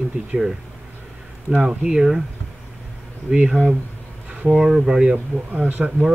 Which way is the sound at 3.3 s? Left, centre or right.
Centre.